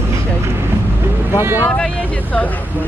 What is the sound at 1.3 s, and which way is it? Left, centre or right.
Speech, right.